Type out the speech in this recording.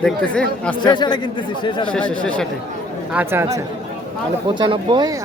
দেখতেছি আস্তে শেষ হাটে কিনতেছি, শেষ হাটে। শেষ হাটে। আচ্ছা আচ্ছা, তাহলে 95।